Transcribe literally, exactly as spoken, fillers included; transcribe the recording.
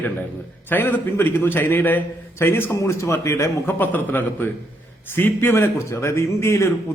ഉണ്ടായിരുന്നത്. ചൈന ഇത് പിൻവലിക്കുന്നു. ചൈനയുടെ ചൈനീസ് കമ്മ്യൂണിസ്റ്റ് പാർട്ടിയുടെ മുഖപത്രത്തിനകത്ത് സി പി എമ്മിനെ കുറിച്ച്, അതായത് ഇന്ത്യയിലെ ഒരു.